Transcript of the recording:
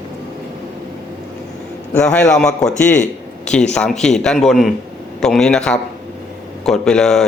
แล้วให้เรามากดที่ขีด3ขีดด้านบนตรงนี้นะครับ กดไปเลย